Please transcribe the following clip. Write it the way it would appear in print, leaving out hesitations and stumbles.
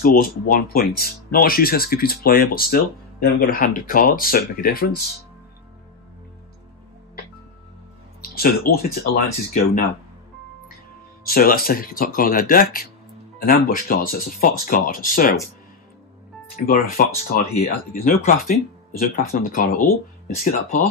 Scores 1 point. Not much use as a computer player, but still, they haven't got a hand of cards, so it make a difference. So the automated alliances go now. So let's take a top card of their deck. An ambush card, so it's a fox card. So we've got a fox card here. There's no crafting. There's no crafting on the card at all. Let's skip that part.